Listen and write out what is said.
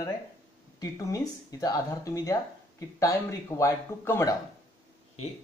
आहे. T2 means इथं आधार तुम्ही द्या की time required to come down. Hey.